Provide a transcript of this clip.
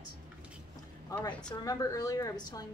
All right, so remember earlier I was telling